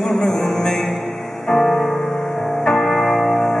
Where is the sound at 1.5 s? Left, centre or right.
Centre.